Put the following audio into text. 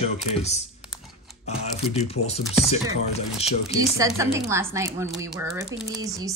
Showcase. If we do pull some sick cards, I can showcase. You said something last night when we were ripping these. You